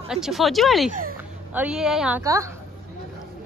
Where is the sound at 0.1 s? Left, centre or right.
Centre.